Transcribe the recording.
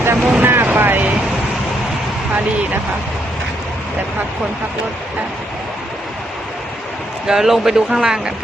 จะมุ่งหน้าไป ปารีสนะคะ แต่พักคนพักรถนะ เดี๋ยวลงไปดูข้างล่างกัน